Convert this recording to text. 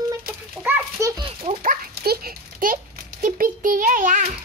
Engko di video ya.